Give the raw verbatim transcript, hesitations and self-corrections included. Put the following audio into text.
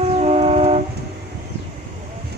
(no speech)